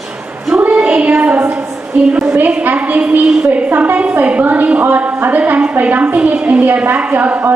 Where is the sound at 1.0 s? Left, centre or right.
Right.